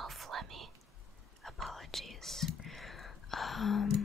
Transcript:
Phlegmy. Apologies.